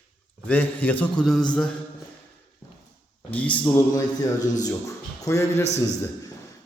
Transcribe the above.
Ve yatak odanızda giysi dolabına ihtiyacınız yok. Koyabilirsiniz de.